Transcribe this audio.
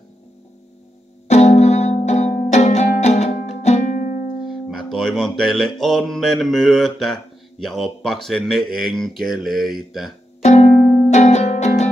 Mä toivon teille onnen myötä ja oppaksenne enkeleitä.